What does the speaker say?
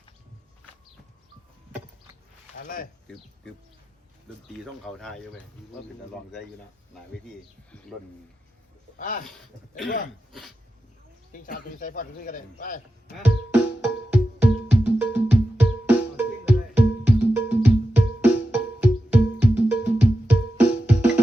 อะไร กึบกึบ ดนตรีต้องเขาทายอยู่ไหมว่าเป็นตะลองใจอยู่นะหน้าเวทีล่น อ่ะไอ้เรื่อง ทิ้งชาติใส่ฟอดซื้อกันเลยไป ฮะ เอาจริงเลย